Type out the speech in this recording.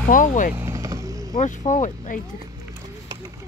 Forward. Where's forward? Right.